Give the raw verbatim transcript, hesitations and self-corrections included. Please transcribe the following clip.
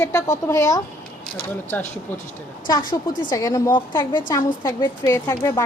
এটা কত ভাইয়া? এটা হলো চারশো পঁচিশ টাকা। চারশো পঁচিশ টাকা। এখানে মগ থাকবে, চামচ থাকবে, ট্রে থাকবে।